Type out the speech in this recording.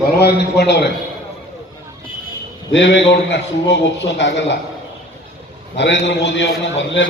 ಪರವಾಗಿ ನಿಂತ್ಕೊಂಡವ್ರೆ. ದೇವೇಗೌಡರನ್ನ ಸುಲಭವಾಗಿ ಒಪ್ಸೋಕ್ಕಾಗಲ್ಲ. ನರೇಂದ್ರ ಮೋದಿ ಅವ್ರನ್ನ ಮೊದಲನೇ.